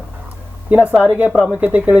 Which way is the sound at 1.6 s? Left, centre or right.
Right.